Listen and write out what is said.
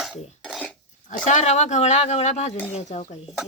ते असा रवा गवळा गवळा भाजून घ्यायचा हो काही.